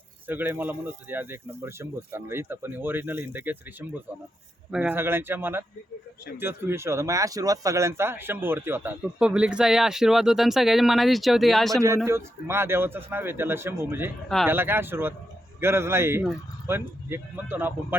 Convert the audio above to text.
सगळे मला म्हणत होते आज एक नंबर शंभूच करणार इथं, पण ओरिजिनल हिंद केसरी शंभूच होणार. बघा. सगळ्यांच्या मनात तोच विषय होता, मग आशीर्वाद सगळ्यांचा शंभूवरती होता. पब्लिकचा हे आशीर्वाद होता आणि सगळ्याच्या मनात इच्छा होती आज शंभून. म्हणजे तोच महादेवाचंच नाव आहे त्याला शंभू, म्हणजे त्याला काय आशीर्वाद गरज नाही. नाही. पण एक म्हणतो ना आपण.